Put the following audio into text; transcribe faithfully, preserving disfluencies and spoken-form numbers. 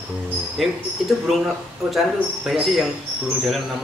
Yang itu burung ocehan itu banyak sih yang burung jalan.